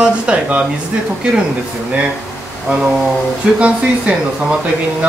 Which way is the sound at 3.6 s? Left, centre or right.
Centre.